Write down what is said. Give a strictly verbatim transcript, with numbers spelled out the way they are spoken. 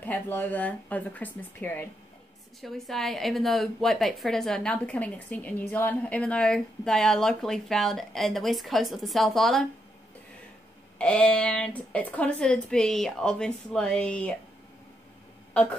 Pavlova over Christmas period. Shall we say, even though whitebait fritters are now becoming extinct in New Zealand, even though they are locally found in the west coast of the South Island, and it's considered to be obviously a